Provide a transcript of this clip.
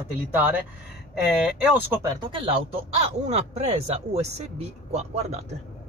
Satellitare, e ho scoperto che l'auto ha una presa USB qua, guardate.